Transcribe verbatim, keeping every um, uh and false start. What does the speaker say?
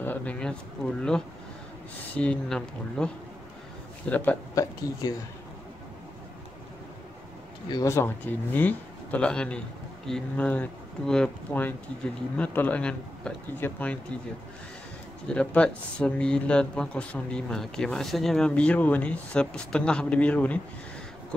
Dengan sepuluh sin enam puluh, kita dapat empat tiga tiga kosong. Okey, ni tolak dengan ni lima dua perpuluhan tiga lima tolak dengan empat tiga perpuluhan tiga, kita dapat sembilan perpuluhan kosong lima. Okey, maksudnya memang biru ni, setengah daripada biru ni.